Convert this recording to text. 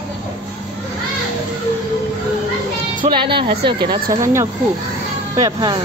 出来呢，还是要给他穿上尿裤，不要怕。